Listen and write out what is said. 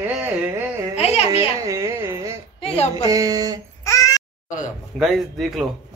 Guys देख लो।